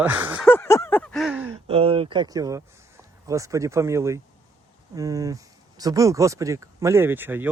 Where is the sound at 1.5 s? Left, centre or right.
Centre.